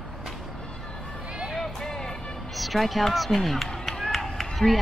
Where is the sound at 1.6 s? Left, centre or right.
Centre.